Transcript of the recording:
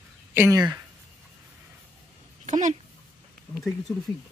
In your... Come on. I'm gonna take you to the feet.